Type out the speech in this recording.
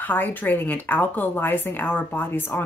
Hydrating and alkalizing our bodies on